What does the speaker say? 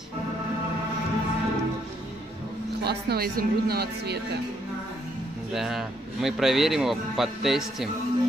Классного изумрудного цвета. Да, мы проверим его, потестим.